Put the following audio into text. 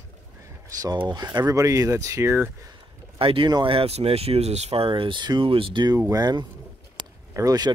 So everybody that's here, I do know I have some issues as far as who is due when. I really should.